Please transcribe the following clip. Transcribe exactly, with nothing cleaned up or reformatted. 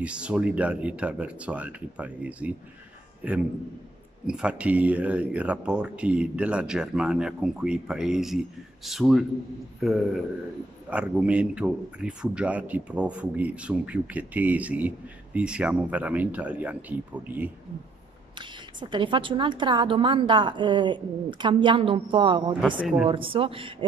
Solidarietà verso altri paesi. Ehm, infatti eh, i rapporti della Germania con quei paesi sul eh, argomento rifugiati, profughi sono più che tesi, lì siamo veramente agli antipodi. Senta, le faccio un'altra domanda, eh, cambiando un po' Va bene. discorso.